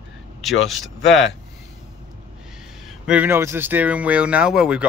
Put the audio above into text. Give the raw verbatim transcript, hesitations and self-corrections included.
just there. Moving over to the steering wheel now, where we've got